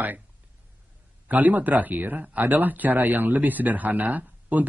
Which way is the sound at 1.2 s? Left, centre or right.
Right.